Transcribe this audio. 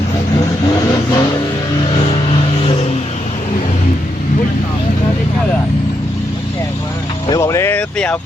เดี๋ยวผมนี้เสีย